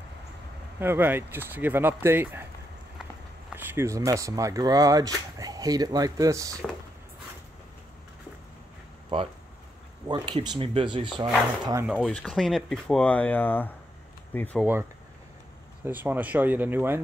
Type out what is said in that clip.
All right, just to give an update. Excuse the mess in my garage. I hate it like this. But work keeps me busy, so I don't have time to always clean it before I leave for work. So I just want to show you the new engine.